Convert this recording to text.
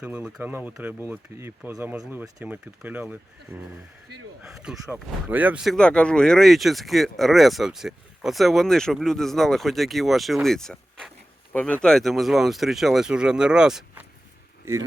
Стелили канаву, треба було і поза можливості ми підпиляли ту шапку. Ну, я завжди кажу, героїчні ресовці. Оце вони, щоб люди знали, хоч які ваші лиця. Пам'ятаєте, ми з вами зустрічались уже не раз. І